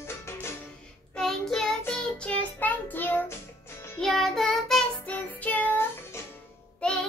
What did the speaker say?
Thank you, teachers, thank you. You're the best, it's true. Thank